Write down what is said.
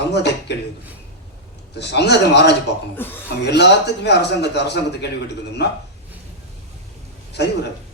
சமுதாயத்தை கேள்வி கேட்கணும். இந்த சமுதாயத்தை நம்ம ஆராய்ச்சி பார்க்கணும். நம்ம எல்லாத்துக்குமே அரசாங்கத்தை கேள்வி கேட்டுக்கிட்டோம்னா சரி வராது.